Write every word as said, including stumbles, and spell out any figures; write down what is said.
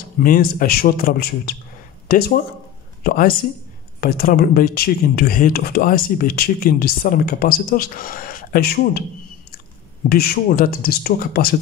Means I should troubleshoot this one, the I C, by trouble, by checking the heat of the I C, by checking the ceramic capacitors. I should be sure that these two capacitors.